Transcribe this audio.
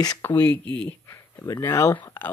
Squeaky. But now, I